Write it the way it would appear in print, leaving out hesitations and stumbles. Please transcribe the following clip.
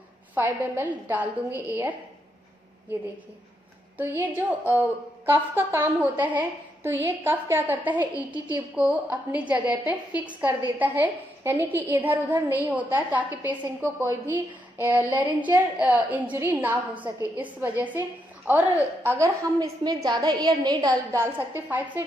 5 ml डाल दूंगी air. ये देखिए, तो ये जो कफ का काम होता है, तो ये कफ क्या करता है, ईटी ट्यूब को अपनी जगह पे फिक्स कर देता है, यानी कि इधर उधर नहीं होता, ताकि पेशेंट को कोई भी लेरिंजियल इंजरी ना हो सके, इस वजह से। और अगर हम इसमें ज़्यादा एयर नहीं डाल सकते, 5 से